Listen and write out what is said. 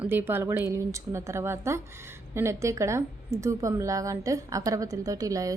దీపాలు కూడా వెలిగించుకున్న తర్వాత నేనైతే ఇక్కడ ధూపంలాగా అంటే అగరబత్తులతోటి ఇలా.